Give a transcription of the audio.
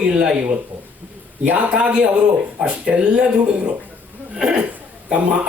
ಇಲ್ಲ ಇವತ್ತು. ಯಾಕಾಗಿ ಅವರು ಅಷ್ಟೆಲ್ಲ ದುಡಿದ್ರು? ತಮ್ಮ.